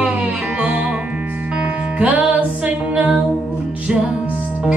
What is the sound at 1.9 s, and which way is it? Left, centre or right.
Music, right.